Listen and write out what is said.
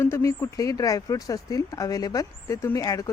तुम्ही कुठलेही ड्रायफ्रूट्स असतील अवेलेबल ते तुम्ही ॲड करू.